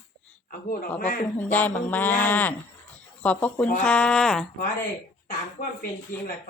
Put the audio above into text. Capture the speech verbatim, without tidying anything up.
เอาพูดออกมา ขอบพระคุณคุณยายมากๆ ขอบพระคุณค่ะ ขอได้ตามความเป็นจริงแหละ